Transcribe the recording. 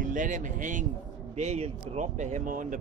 Let him hang. There, he'll drop the hammer on the